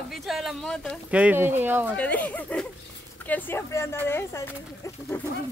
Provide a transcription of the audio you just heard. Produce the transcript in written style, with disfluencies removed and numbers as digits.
El bicho de la moto. ¿Qué dice? ¿Qué dice? Que él siempre anda de esa.